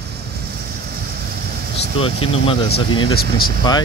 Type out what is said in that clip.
Estou aqui numa das avenidas principais.